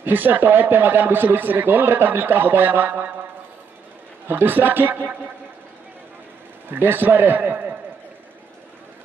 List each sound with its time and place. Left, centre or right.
0.0 s speech: right
4.3 s speech: right
6.7 s a man's voice: right